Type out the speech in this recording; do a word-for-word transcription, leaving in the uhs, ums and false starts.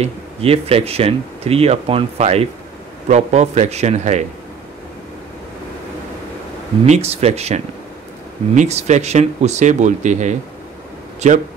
ये fraction three upon five proper fraction है। Mix fraction, mix fraction उसे बोलते हैं जब।